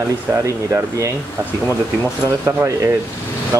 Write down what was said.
Analizar y mirar bien, así como te estoy mostrando esta raya, la